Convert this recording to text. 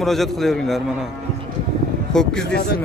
Murojaat qilaveringlar mana. Ho'kiz deysizmi?